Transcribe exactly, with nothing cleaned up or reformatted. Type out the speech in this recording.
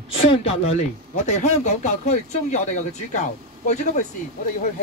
相隔兩年，我哋香港教區終於我哋嘅主教，為咗今回事，我哋要去。